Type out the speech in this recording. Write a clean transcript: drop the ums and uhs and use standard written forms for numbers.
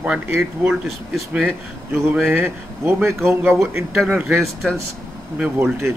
8 volt इसमें जो हुए हैं वो मैं कहूँगा वो इंटरनल रेजिस्टेंस में वोल्टेज।